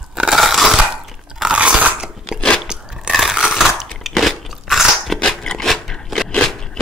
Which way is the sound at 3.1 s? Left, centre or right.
Centre.